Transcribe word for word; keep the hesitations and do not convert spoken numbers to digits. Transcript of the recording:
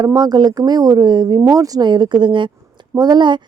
கர்மாக்களுக்குமே ஒரு விமோச்சனம் இருக்குதுங்க. முதல்ல.